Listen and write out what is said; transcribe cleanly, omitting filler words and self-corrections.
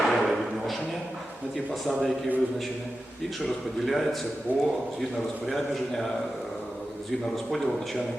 Відношення на ті посади, які визначені, інше розподіляється згідно розпорядження, згідно розподілу начальника.